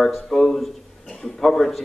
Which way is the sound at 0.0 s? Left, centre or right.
Centre.